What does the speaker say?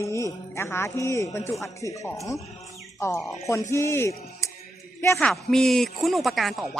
นะคะ ที่บรรจุอัฐิของ คนที่ เนี่ยค่ะ มีคุณูปการต่อวัด